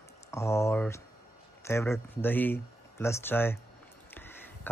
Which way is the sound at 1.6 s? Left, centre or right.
Centre.